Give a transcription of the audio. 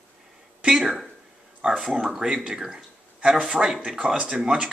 Peter, our former gravedigger, had a fright that caused him much